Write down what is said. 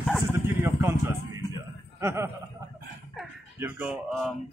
This is the beauty of contrast in India. You've got